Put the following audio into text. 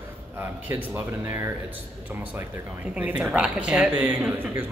Kids love it in there. It's almost like they're going. They think it's a rocket ship. Camping. Or here's